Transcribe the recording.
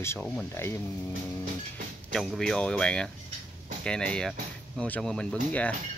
Số mình để trong cái video các bạn ạ. Cây này ngô xong rồi mình bứng ra.